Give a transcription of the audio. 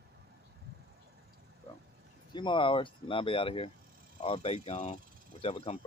So, a few more hours, and I'll be out of here. All bait gone, whichever comes first.